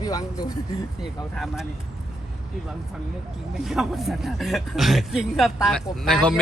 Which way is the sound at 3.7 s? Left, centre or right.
Centre.